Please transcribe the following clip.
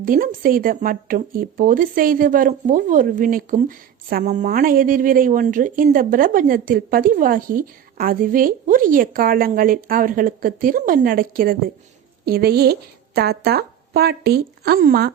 தினம் செய்த மற்றும் இப்போது செய்து வரும் ஒவ்வொரு வினைக்கும் சமமான எதிர்வினை ஒன்று இந்த பிரபஞ்சத்தில் பதிவாகி அதுவே உரிய காலங்களில் அவர்களுக்கு திரும்ப நடக்கிறது. இதையே தாத்தா, பாட்டி, அம்மா.